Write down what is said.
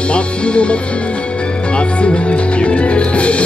祭りの祭り、明日は夢。